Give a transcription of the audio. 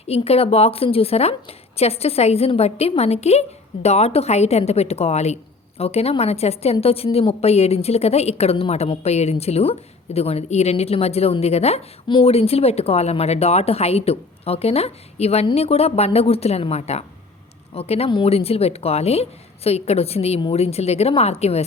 ఇక్కడ బాక్స్ని చూసారా, చెస్ట్ సైజుని బట్టి మనకి డాట్ హైట్ ఎంత పెట్టుకోవాలి. ఓకేనా? మన చెస్ట్ ఎంత వచ్చింది, 37 ఇంచులు కదా, ఇక్కడ ఉందన్నమాట 37 ఇంచులు. ఇదిగోండి ఈ రెండింటి మధ్యలో ఉంది కదా, 3 ఇంచులు పెట్టుకోవాలన్నమాట డాట్ హైట్. ఓకేనా? ఇవన్నీ కూడా బండ గుర్తులు అనమాట. ఓకేనా? 3 ఇంచులు పెట్టుకోవాలి. సో ఇక్కడ వచ్చింది ఈ 3 ఇంచుల దగ్గర మార్కింగ్.